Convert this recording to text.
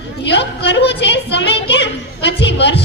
યોગ કરવું છે, સમય ક્યાં? પછી વર્ષ.